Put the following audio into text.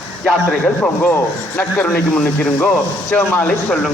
யாத்திரைகள் போங்கோ, நற்கருணைக்கு முன்னுக்கிருங்கோ, செபமாலை சொல்லுங்க.